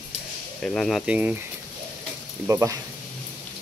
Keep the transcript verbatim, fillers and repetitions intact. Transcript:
Kailangan nating ibaba.